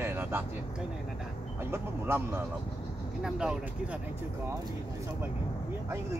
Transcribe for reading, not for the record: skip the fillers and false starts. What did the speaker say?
Này là đạt chứ? Cây này là đạt. Anh mất mất một năm là cái năm đầu là kỹ thuật anh chưa có thì là sâu bệnh anh không biết. Anh.